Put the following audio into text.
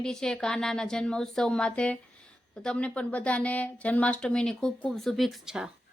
છે કાનાના જન્મ ઉત્સવ માથે. તો તમને પણ બધાને જન્માષ્ટમીની ખૂબ ખૂબ શુભેચ્છા.